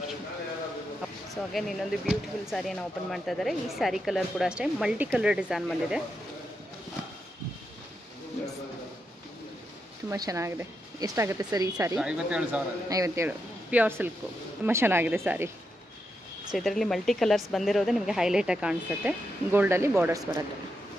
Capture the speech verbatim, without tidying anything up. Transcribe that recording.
So ಹಾಗೆ ಇನ್ನೊಂದು beautiful ಸ್ಯಾರಿಯನ್ನು open ಮಾಡ್ತಾ ಇದ್ದಾರೆ. ಈ ಸ್ಯಾರಿ ಕಲರ್ ಕೂಡ ಅಷ್ಟೇ, multi colour design ಬಂದಿದೆ. ಎಸ್, ತುಂಬ ಚೆನ್ನಾಗಿದೆ. ಎಷ್ಟಾಗುತ್ತೆ ಸರ್ ಈ ಸ್ಯಾರಿ? ಐವತ್ತೇಳು ಸಾವಿರ. ಐವತ್ತೇಳು, ಪ್ಯೂರ್ ಸಿಲ್ಕು, ತುಂಬ ಚೆನ್ನಾಗಿದೆ ಸ್ಯಾರಿ. ಸೊ ಇದರಲ್ಲಿ ಮಲ್ಟಿ ಕಲರ್ಸ್ ಬಂದಿರೋದು ನಿಮಗೆ ಹೈಲೈಟಾಗಿ ಕಾಣಿಸುತ್ತೆ. ಗೋಲ್ಡಲ್ಲಿ ಬಾರ್ಡರ್ಸ್ ಬರುತ್ತೆ.